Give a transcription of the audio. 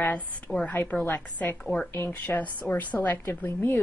Or hyperlexic or anxious or selectively mute.